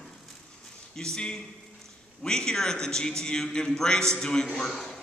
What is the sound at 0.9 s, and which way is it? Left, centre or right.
A man's voice, centre.